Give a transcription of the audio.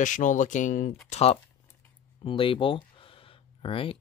Traditional looking top label. All right.